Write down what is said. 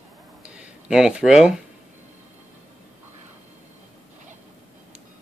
Normal throw.